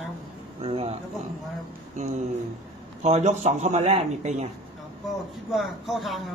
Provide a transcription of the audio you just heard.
ครับ เออ แล้วก็หัวครับ พอยกสองเข้ามาแรกนี่เป็นไง ครับก็คิดว่าเข้าทางครับ